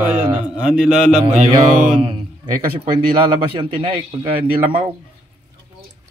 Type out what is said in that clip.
Ayan, nilalam, ayun. Eh kasi po hindi lalabas yung tinaik pagka hindi lamaw.